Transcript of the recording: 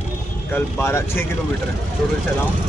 कल 12-6 किलोमीटर है टोटल चला हूँ।